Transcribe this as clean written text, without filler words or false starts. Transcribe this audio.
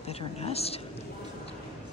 Bitterness.